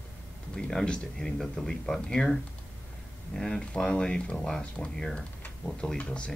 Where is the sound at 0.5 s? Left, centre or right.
Centre.